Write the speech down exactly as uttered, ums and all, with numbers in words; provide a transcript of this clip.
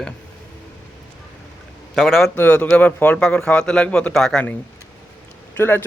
তারপরে আবার তোকে আবার ফল পাকড় খাওয়াতে লাগবে, অত টাকা নেই। চলে আয়।